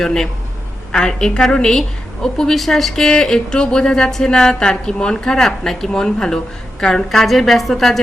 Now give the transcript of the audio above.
জন্যে। আর এ কারণেই অপু বিশ্বাসকে একটুও বোঝা যাচ্ছে না তার কি মন খারাপ নাকি মন ভালো, কারণ কাজের ব্যস্ততা যে।